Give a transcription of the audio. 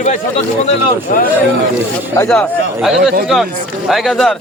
ভাই 1750 লোন। আচ্ছা, 1000।